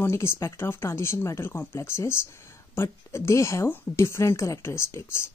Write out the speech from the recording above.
Spectra of transition metal complexes, but they have different characteristics.